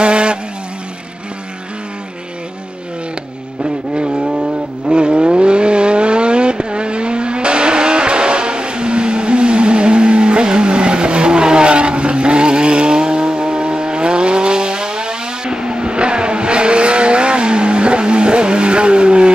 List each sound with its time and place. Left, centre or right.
0.0 s vehicle: right
3.9 s vehicle: right